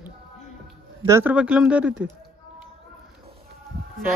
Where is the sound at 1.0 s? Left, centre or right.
Centre.